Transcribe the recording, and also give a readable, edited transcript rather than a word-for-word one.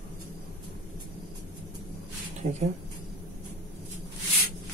ठीक है।